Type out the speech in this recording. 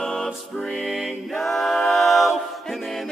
Of spring now and then.